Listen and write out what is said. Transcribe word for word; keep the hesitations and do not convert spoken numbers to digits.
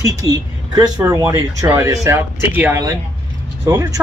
Tiki. Christopher wanted to try this out, Tiki Island. So we're gonna try.